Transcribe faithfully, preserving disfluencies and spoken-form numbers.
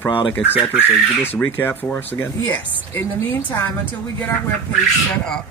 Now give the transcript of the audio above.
Product, et cetera. So you can just recap for us again? Yes. In the meantime, until we get our webpage set up,